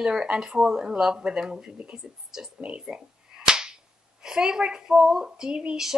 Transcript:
And fall in love with the movie because it's just amazing. Favorite fall TV show?